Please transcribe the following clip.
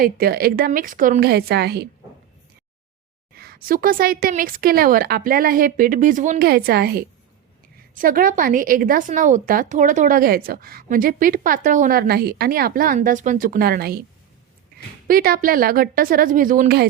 साहित्य एकदा मिक्स करून घ्यायचं आहे. सुकं साहित्य मिक्स केल्यावर आपल्याला हे पीठ भिजवून घ्यायचं आहे. सगळं पाणी एकदाच न होता थोडं थोडं घ्यायचं, म्हणजे पीठ पातळ होणार नाही आणि आपला अंदाज पण चुकणार नाही. पीठ आपल्याला घट्टसरच भिजवून घ्यायचं.